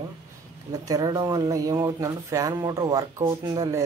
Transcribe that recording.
ఇలా తిరగడం వల్ల ఏమవుతుందంటే fan motor work అవుతుందా లేదా.